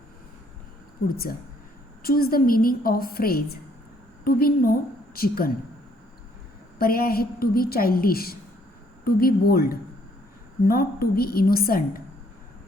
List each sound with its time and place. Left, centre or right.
1.0 s a woman's voice: left
6.7 s a woman's voice: left